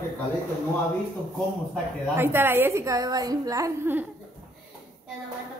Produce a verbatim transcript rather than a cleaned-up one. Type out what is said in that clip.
Que Calito no ha visto cómo está quedando. Ahí está la Jessica, va a inflar. Ya no.